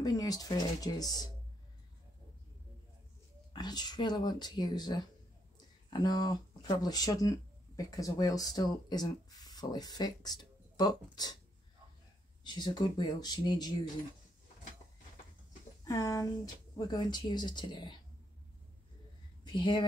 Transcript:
Been used for ages, and I just really want to use her. I know I probably shouldn't because the wheel still isn't fully fixed, but she's a good wheel, she needs using, and we're going to use her today. If you hear